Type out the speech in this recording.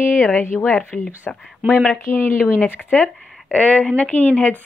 غيجي واعر في اللبسه. المهم راه كاينين اللوينات كثر. هنا كاينين هاد.